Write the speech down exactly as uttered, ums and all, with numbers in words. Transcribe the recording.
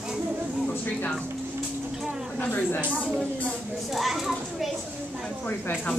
Go straight down. What number is that? So I have to raise some of my forty-five. How